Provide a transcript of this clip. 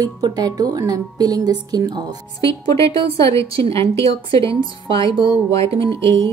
Sweet potato and I'm peeling the skin off. Sweet potatoes are rich in antioxidants, fiber, vitamin A,